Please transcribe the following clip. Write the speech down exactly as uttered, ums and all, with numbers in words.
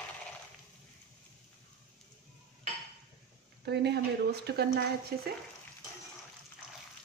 तो इन्हें हमें रोस्ट करना है अच्छे से।